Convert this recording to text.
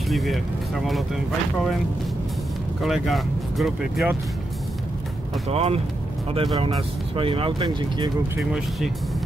Szczęśliwie samolotem Wijthoven. Kolega z grupy Piotr, oto on, odebrał nas swoim autem dzięki jego uprzejmości.